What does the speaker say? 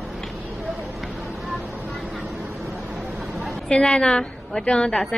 现在呢，我正打算。